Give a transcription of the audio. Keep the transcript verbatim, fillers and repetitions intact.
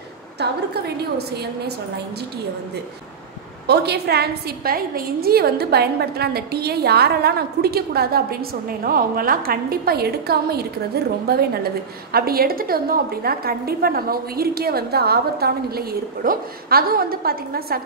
தவிர்க்க வேண்டிய ஒரு செயல்னே சொல்லலாம் இஞ்சி டீயை வந்து. ஓகே ஃப்ரெண்ட்ஸ், இப்போ இந்த இஞ்சியை வந்து பயன்படுத்தின அந்த டீயை யாரெல்லாம் நான் குடிக்கக்கூடாது அப்படின்னு சொன்னேனோ அவங்கெல்லாம் கண்டிப்பாக எடுக்காமல் இருக்கிறது ரொம்பவே நல்லது. அப்படி எடுத்துகிட்டு வந்தோம் அப்படின்னா கண்டிப்பாக நம்ம உயிருக்கே வந்து ஆபத்தான நிலை ஏற்படும். அதுவும் வந்து பார்த்திங்கன்னா சக்